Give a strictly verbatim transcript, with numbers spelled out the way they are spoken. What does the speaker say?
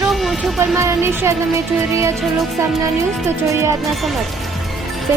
હું છું પરમાર અનિશા, તમે જોઈ રહ્યા છો લોક સામના ન્યૂઝ. તો જોઈએ આજના સમાચાર.